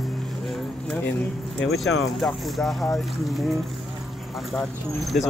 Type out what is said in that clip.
In which Dakudaha, Imu, Andachi. This.